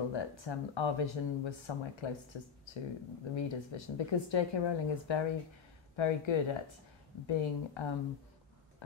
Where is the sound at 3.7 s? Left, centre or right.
Left.